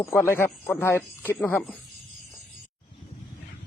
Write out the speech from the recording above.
ก่อนเลยครับ ก่อนถ่ายคลิปนะครับ